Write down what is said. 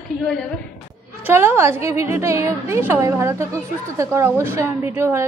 ঠিক হয়ে যাবে। চলো আজকে ভিডিওটা এই অবধি। সবাই ভালো থেকো, সুস্থ থেকো, আর অবশ্যই আমার ভিডিও ভালো।